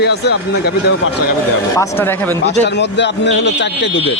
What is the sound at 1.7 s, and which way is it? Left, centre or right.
Speech, centre.